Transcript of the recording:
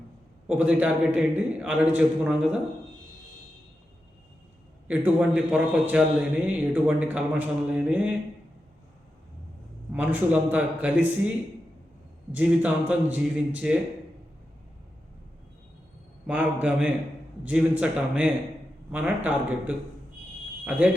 ఉపతి target ఏంటి? Already చెప్పుకున్నాం కదా. ఎటువంటి పొరపచ్చాలు లేని, ఎటువంటి కల్మషం లేని మనుషులంతా కలిసి జీవితాంతం జీవించే మార్గమే, జీవించటమే మన టార్గెట్. అదే.